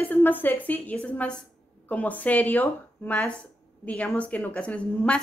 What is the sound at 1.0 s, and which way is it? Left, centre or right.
A woman's voice, centre.